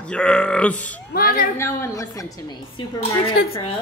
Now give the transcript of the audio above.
Yes! Why does no one listen to me? Super Mario Bros.